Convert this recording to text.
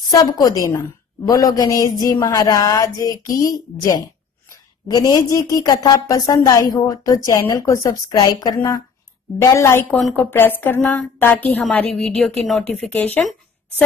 सबको देना। बोलो गणेश जी महाराज की जय। गणेश जी की कथा पसंद आई हो तो चैनल को सब्सक्राइब करना, बेल आइकॉन को प्रेस करना ताकि हमारी वीडियो की नोटिफिकेशन।